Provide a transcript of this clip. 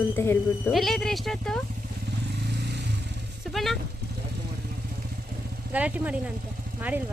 ಅಂತ ಹೇಳ್ಬಿಟ್ಟು. ಎಲ್ಲಿದ್ರಿ ಇಷ್ಟೊತ್ತು ಸುಬ್ಬಣ್ಣ? ಗಲಾಟೆ ಮಾಡಿಲ್ಲ ಅಂತ ಮಾಡಿಲ್ವಾ?